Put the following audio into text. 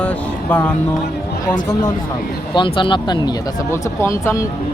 52, 55 হলে ছাড়বো। 55 আপনার নিয়ে। আচ্ছা, বলছে 55।